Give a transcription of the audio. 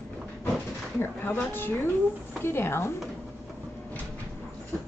Here, how about you get down?